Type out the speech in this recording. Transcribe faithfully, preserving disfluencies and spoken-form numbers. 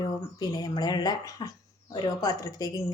പിന്നെ നമ്മളെയുള്ള ഓരോ പാത്രത്തിലേക്ക്.